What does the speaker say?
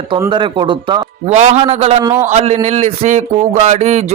ತೊಂದರೆ ಕೊಡುತ್ತಾ ವಾಹನಗಳನ್ನು ಅಲ್ಲಿ ನಿಲ್ಲಿಸಿ ಕೂಗಾಡಿ.